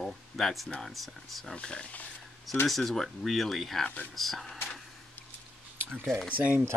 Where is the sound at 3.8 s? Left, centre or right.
Left.